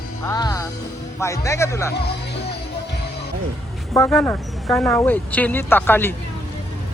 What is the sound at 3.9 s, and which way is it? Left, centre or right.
A woman's voice, centre.